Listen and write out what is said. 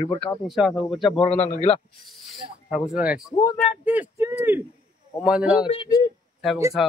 River ka tung sa sa bacha bor nang gila. Aku sudah, guys. Who made this tea? Oman la. Who made it? Thai bong sa.